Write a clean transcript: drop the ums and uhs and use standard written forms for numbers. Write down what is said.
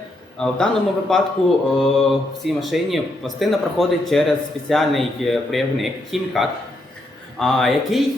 В даному випадку в цій машині пластина проходить через спеціальний проявник хімікат, який